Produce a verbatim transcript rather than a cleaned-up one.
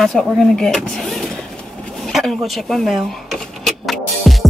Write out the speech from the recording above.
That's what we're gonna get. I'm gonna go check my mail.